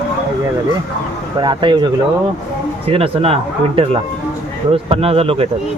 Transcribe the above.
काय झाले, पण आता येऊ शकलो. सीझन असतो ना विंटरला, रोज 50,000 लोक येतात.